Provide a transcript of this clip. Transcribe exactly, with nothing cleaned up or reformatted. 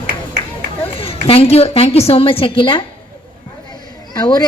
Thank you, thank you so much Akila. ஒரு.